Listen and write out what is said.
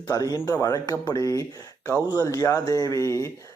தருகின்ற வழக்கப்படி கௌசல்யா தேவி.